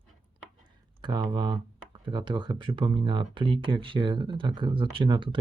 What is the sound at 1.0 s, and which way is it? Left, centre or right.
Speech, centre.